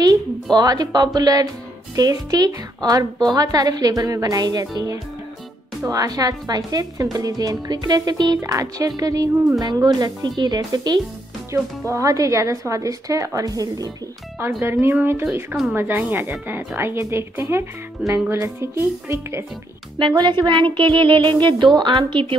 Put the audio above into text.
बहुत ही popular, tasty और बहुत सारे फ्लेवर में बनाई जाती है। तो Asha spices simple easy and quick recipes आज शेयर कर रही हूँ मैंगो लस्सी की रेसिपी, जो बहुत ही ज़्यादा स्वादिष्ट है और हेल्दी भी, और गर्मियों में तो इसका मज़ा ही आ जाता है। तो आइए देखते हैं मैंगो लस्सी की quick recipe. Mango लस्सी बनाने के लिए ले लेंगे 2 आम की।